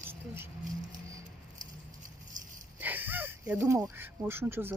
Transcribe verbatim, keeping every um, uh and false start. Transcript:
Что же? Я думала, может, он что за